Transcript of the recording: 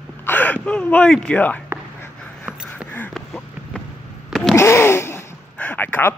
Oh my god. I caught